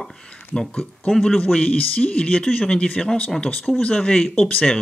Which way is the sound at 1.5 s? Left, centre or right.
Left.